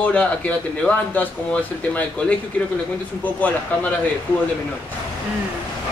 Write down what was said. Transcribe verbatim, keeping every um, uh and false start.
¿A qué hora te levantas? ¿Cómo es el tema del colegio? Quiero que le cuentes un poco a las cámaras de fútbol de menores. Mm.